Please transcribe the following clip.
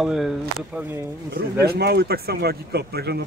Mały zupełnie incydent. Również mały, tak samo jak i kot, także no.